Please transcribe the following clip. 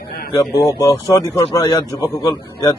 দিশৰ পৰা ইয়াত যুৱকসকল ইয়াত।